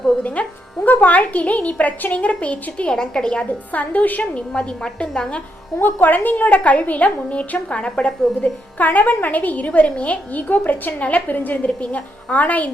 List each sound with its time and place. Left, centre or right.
0.2 s a woman's voice: left
2.9 s a woman's voice: centre; by 4.4 s left
4.5 s a woman's voice: centre
5.8 s a woman's voice: left